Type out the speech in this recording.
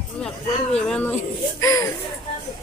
No me acuerdo, ya no.